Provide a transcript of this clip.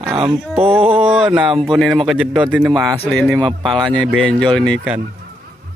Ampun, ampun, ini mah kejedot ini mah asli, ini mah palanya benjol ini ikan.